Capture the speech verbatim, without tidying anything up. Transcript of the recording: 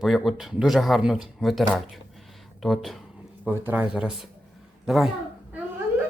Бо я от дуже гарно витирають. То от повитираю зараз. Давай. А можна?